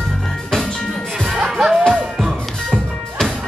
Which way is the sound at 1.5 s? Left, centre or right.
Centre.